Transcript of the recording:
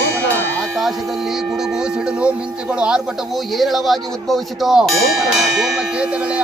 ಆಕಾಶದಲ್ಲಿ ಗುಡುಗು ಸಿಡಿಲು ಮಿಂಚುಗಳು ಆರ್ಭಟವು ಏರಳವಾಗಿ ಉದ್ಭವಿಸಿತು. ಧೂಮಕೇತುಗಳೇ.